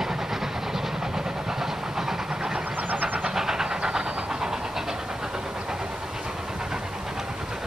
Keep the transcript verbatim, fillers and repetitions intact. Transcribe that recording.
(no speech)